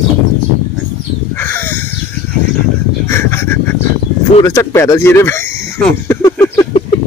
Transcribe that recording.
พูดสัก 8 นาทีได้ไหม